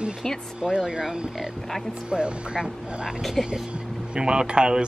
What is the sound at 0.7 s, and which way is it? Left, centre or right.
Speech, centre.